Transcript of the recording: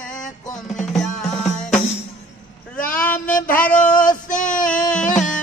को मिल जाए। राम भरोसे।